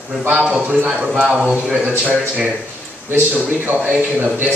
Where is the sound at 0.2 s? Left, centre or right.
Right.